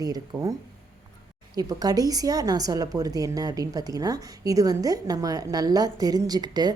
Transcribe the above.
இருக்கும். இப்போ கடைசியாக நான் சொல்ல போகிறது என்ன அப்படின்னு பார்த்தீங்கன்னா, இது வந்து நம்ம நல்லா தெரிஞ்சுக்கிட்டு.